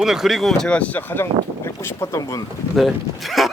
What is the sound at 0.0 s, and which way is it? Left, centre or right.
Speech, centre.